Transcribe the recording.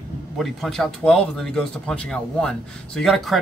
What he punch out 12, and then he goes to punching out 1. So you got to credit